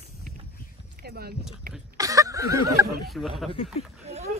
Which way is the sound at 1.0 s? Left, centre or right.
Right.